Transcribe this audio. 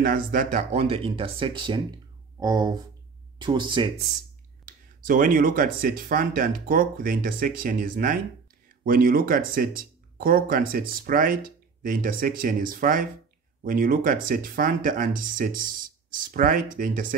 That are on the intersection of two sets. So when you look at set Fanta and Coke, the intersection is 9. When you look at set Coke and set Sprite, the intersection is 5. When you look at set Fanta and set Sprite, the intersection